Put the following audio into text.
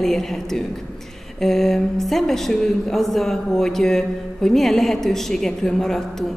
Elérhetünk. Szembesülünk azzal, hogy milyen lehetőségekről maradtunk.